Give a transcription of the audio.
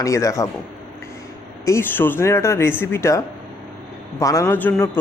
বানিয়ে দেখাবো। এই সজনে ডাঁটার রেসিপিটা বানানোর জন্য।